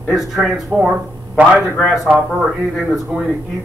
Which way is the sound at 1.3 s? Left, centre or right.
Right.